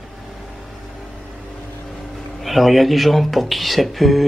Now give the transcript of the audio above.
Alors il y a des gens pour qui ça peut